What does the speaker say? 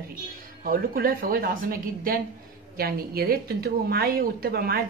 هقول لكم لها فوائد عظيمة جدا، يعني يا ريت تنتبهوا معايا وتتابعوا معايا.